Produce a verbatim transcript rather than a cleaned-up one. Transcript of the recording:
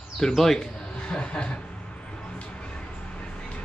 To the bike.